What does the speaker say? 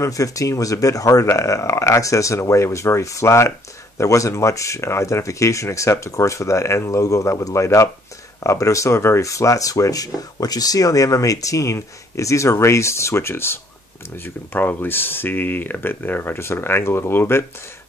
MM15 was a bit harder to access in a way. It was very flat. There wasn't much identification except, of course, for that N logo that would light up. But it was still a very flat switch. What you see on the MM18 is these are raised switches, as you can probably see a bit there if I just sort of angle it a little bit.